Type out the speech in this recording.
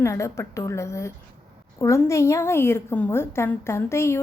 நடப்பட்டுள்ளது. குழந்தையாக இருக்கும்போது தன் தந்தையுடன்.